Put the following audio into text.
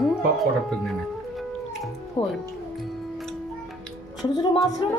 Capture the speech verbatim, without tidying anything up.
সব কটা প্রেগনেন্ট। কই, ছোটো ছোটো মাছ ছিল না?